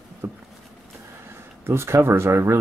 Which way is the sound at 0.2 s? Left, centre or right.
Right.